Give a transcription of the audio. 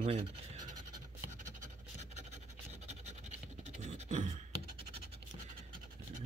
Win.